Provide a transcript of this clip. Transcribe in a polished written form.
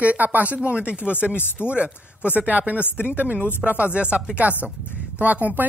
Porque a partir do momento em que você mistura, você tem apenas 30 minutos para fazer essa aplicação. Então acompanhe.